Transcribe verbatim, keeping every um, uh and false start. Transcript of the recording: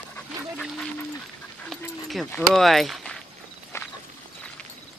Hey, buddy. Good boy.